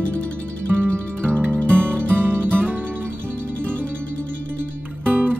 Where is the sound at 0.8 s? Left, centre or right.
Right.